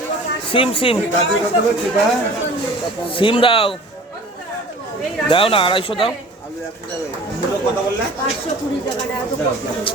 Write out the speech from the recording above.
সিম সিম সিম দাও, দাও না, 250 দাও। 520 টাকা।